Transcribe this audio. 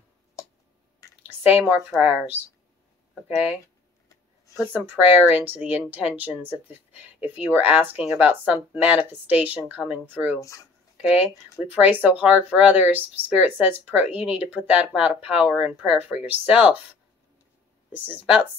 Say more prayers, okay? Put some prayer into the intentions if you were asking about some manifestation coming through, okay? We pray so hard for others. Spirit says you need to put that amount of power in prayer for yourself. This is about